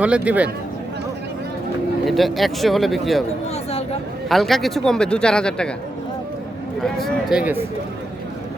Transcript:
হলে দিবেন? এটা 100 হলে বিক্রি হবে, হালকা কিছু কমবে, 2-4 হাজার টাকা। আচ্ছা, ঠিক আছে।